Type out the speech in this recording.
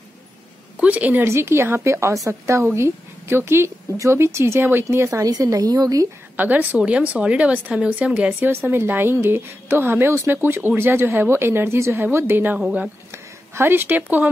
कुछ एनर्जी की यहाँ पे आवश्यकता होगी, क्योंकि जो भी चीजें हैं वो इतनी आसानी से नहीं होगी। अगर सोडियम सॉलिड अवस्था में उसे हम गैसीय अवस्था में लाएंगे तो हमें उसमें कुछ ऊर्जा जो है वो, एनर्जी जो है वो देना होगा। हर स्टेप को हम